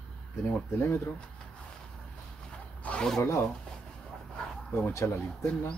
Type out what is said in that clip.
Tenemos el telémetro. Por otro lado, podemos echar la linterna.